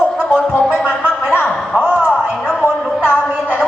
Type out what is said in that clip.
น้ำมนต์ผมไม่มันมั่งไหมเล่า อ๋อไอ้น้ำมนต์หลวงตามีแต่น้ำ